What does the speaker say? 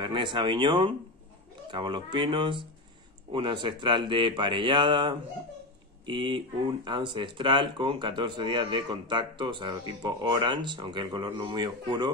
Cabernet Sauvignon, Cabo Los Pinos, un ancestral de Parellada y un ancestral con 14 días de contacto, o sea, tipo orange, aunque el color no es muy oscuro,